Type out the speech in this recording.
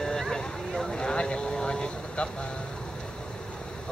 啊，人嚟開始急啊！